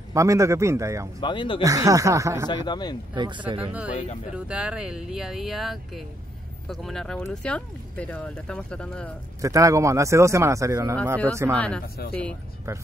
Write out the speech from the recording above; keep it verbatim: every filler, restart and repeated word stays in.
Van viendo qué pinta, digamos. Va viendo qué pinta, exactamente. Estamos Excelente. tratando de disfrutar el día a día, que fue como una revolución, pero lo estamos tratando de... Se están acomodando. Hace dos semanas salieron Hace dos aproximadamente. Semanas, sí. Hace dos semanas. Perfecto.